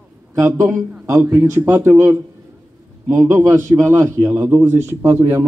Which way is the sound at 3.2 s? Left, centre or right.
Right.